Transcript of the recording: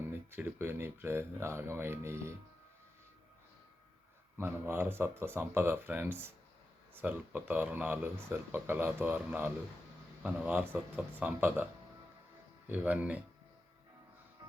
అన్నీ చెడిపోయినాయి, ఆగమైనాయి. మన వారసత్వ సంపద ఫ్రెండ్స్, శిల్ప తోరణాలు, శిల్పకళా తోరణాలు, మన వారసత్వ సంపద ఇవన్నీ.